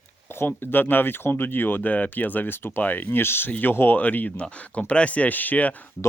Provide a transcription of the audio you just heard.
Навіть Honda Dio, де п'єза відступає, ніж його рідна. Компресія ще.